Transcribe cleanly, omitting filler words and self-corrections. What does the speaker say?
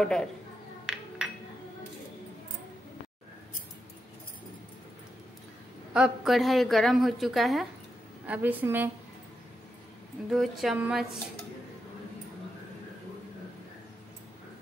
Powder. अब कढ़ाई गरम हो चुका है। अब इसमें 2 चम्मच।